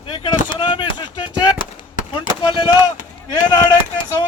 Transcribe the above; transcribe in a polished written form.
ఇక్కడ సునామీ సృష్టించి గుంటుపల్లిలో ఏనాడైతే